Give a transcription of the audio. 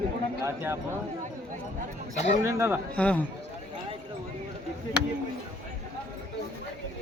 समोरून दादा. हां.